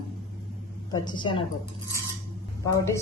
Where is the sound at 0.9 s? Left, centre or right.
Centre.